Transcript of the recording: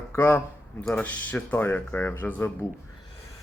Така, зараз считай, яка, я вже забув.